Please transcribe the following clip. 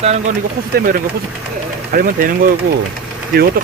다는 건 이거 호스 때문에 그런 거. 호스 갈면 되는 거고, 이것도.